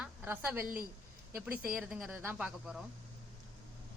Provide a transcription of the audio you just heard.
ரசவெள்ளி எப்படி செய்யறதுங்கிறத தான் பார்க்க போகிறோம்.